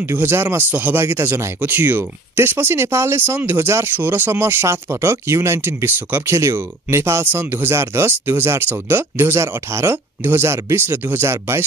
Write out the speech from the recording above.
2000मा सहभागिता जनाएको थियो। त्यसपछि नेपालले सन् 2016सम्म 7 पटक U19 विश्वकप खेल्यो। नेपाल सन् 2010, 2014, 2018, 2020 र 2022।